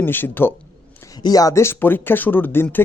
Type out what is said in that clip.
নিষিদ্ধ। এই আদেশ পরীক্ষা শুরুর দিন থেকে।